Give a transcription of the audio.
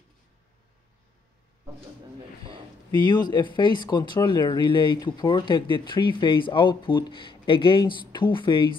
We use a phase controller relay to protect the three-phase output against two-phase.